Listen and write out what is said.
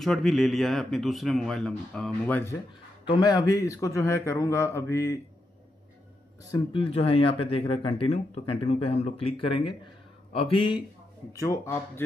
Shot भी ले लिया है अपने दूसरे मोबाइल से। तो मैं अभी इसको जो है करूँगा, अभी सिंपल जो है यहाँ पे देख रहे हैं कंटिन्यू, तो कंटिन्यू पे हम लोग क्लिक करेंगे। अभी जो आप